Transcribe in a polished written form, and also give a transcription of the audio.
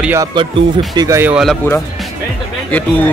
ये आपका 250 का ये वाला पूरा, ये